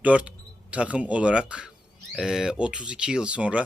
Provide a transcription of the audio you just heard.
4 takım olarak 32 yıl sonra.